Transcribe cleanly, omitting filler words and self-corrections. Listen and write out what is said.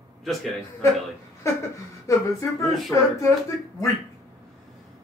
Just kidding. I'm Billy. Have a super fantastic week.